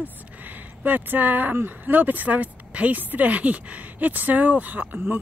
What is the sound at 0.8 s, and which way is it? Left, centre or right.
Speech, right.